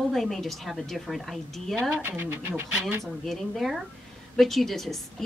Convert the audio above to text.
They may just have a different idea and, you know, plans on getting there. But you just